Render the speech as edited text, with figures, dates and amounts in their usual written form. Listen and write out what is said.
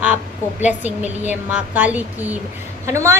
आपको ब्लेसिंग मिली है माँ काली की, हनुमान।